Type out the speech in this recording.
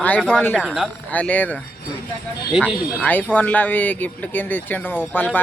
IPhone లేదు. ఏం చేసిండు? ఐఫోన్లు అవి గిఫ్ట్ కింద ఇచ్చిండు. ఉప్పల్.